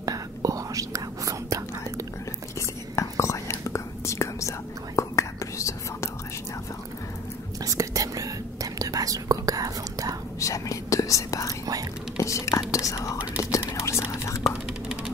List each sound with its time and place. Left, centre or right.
0.0 s whispering: right
2.6 s whispering: left
7.6 s whispering: right
10.4 s whispering: left